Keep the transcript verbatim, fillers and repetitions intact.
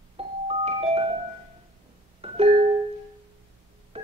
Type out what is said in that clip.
(no speech)